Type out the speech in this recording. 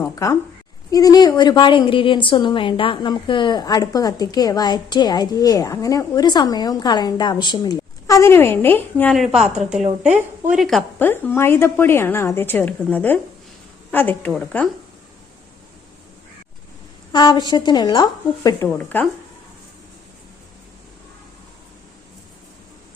നോക്കാം. ഇതിന് ഒരുപാട് ഇൻഗ്രീഡിയൻസ് ഒന്നും വേണ്ട. നമുക്ക് അടുപ്പ് കത്തിക്കേ വഴറ്റേ അരിയേ അങ്ങനെ ഒരു സമയവും കളയേണ്ട ആവശ്യമില്ല. അതിനുവേണ്ടി ഞാനൊരു പാത്രത്തിലോട്ട് ഒരു കപ്പ് മൈദപ്പൊടിയാണ് ആദ്യം ചേർക്കുന്നത്. അതിട്ട് കൊടുക്കാം. ആവശ്യത്തിനുള്ള ഉപ്പിട്ട് കൊടുക്കാം.